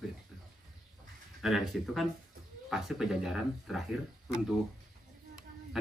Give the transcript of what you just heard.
Gitu. Nah, dari situ kan pasti Pajajaran terakhir runtuh.